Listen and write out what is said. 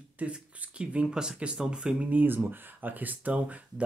Que vem com essa questão do feminismo, a questão